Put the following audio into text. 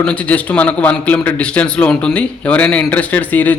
నుంచి జస్ట్ మనకు 1 కిలోమీటర్ డిస్టెన్స్లో ఉంటుంది. ఎవరైనా ఇంట్రెస్టెడ్ సిరీస్.